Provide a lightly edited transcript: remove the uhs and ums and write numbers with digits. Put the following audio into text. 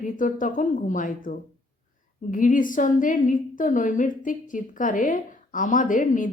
ভিতর তখন ঘুমাইত। গিরিশচন্দ্রের নিত্য নৈমিত্তিক চিৎকারে আমাদের।